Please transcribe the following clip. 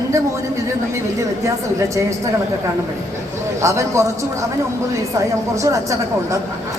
എന്റെ മോനും ഇതിനും തമ്മിൽ വലിയ വ്യത്യാസമില്ല ചേഷ്ടകളൊക്കെ കാണുമ്പോഴേ. അവൻ കുറച്ചുകൂടെ, അവന് 9 വയസ്സായി, അവൻ കുറച്ചുകൂടെ അച്ചടക്കമുണ്ട്.